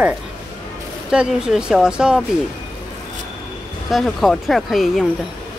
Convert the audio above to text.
这就是小烧饼，这是烤串可以用的。